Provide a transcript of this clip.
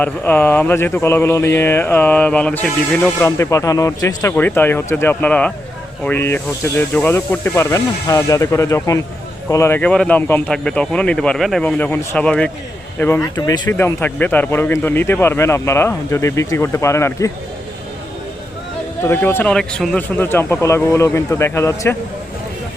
আর আমরা যেহেতু কলাগুলো নিয়ে বাংলাদেশের বিভিন্ন প্রান্তে পাঠানোর চেষ্টা করি, তাই হচ্ছে যে আপনারা ওই হচ্ছে যে যোগাযোগ করতে পারবেন, যাতে করে যখন কলার একেবারে দাম কম থাকবে তখনও নিতে পারবেন, এবং যখন স্বাভাবিক এবং একটু বেশি দাম থাকবে তারপরেও কিন্তু নিতে পারবেন আপনারা, যদি বিক্রি করতে পারেন আর কি। তো দেখতে পাচ্ছেন অনেক সুন্দর সুন্দর চাম্পা কলাগুলো কিন্তু দেখা যাচ্ছে।